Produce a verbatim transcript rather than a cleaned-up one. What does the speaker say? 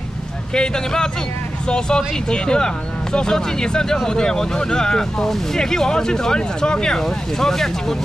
客转去妈祖，叔叔进钱对吧？叔叔进钱送这好店，好就问啊。你会去外口佚佗，你一撮囝，撮囝一分。